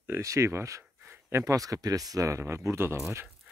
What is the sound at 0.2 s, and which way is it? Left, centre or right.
Speech, right.